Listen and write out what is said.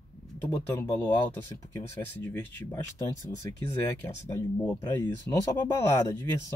Tô botando valor alto assim porque você vai se divertir bastante se você quiser, que é uma cidade boa pra isso. Não só pra balada, diversão.